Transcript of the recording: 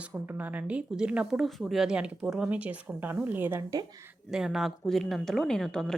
చేసుకుంటున్నానండి. కుదిరినప్పుడు సూర్యోదయానికి పూర్వమే చేసుకుంటాను, లేదంటే నాకు కుదిరినంతలో నేను తొందరగా.